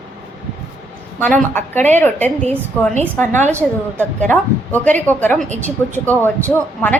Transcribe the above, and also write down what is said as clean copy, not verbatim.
మనం అక్కడే రొట్టెని తీసుకొని స్వర్ణాల చెరువు దగ్గర ఒకరికొకరం ఇచ్చి పుచ్చుకోవచ్చు. మన.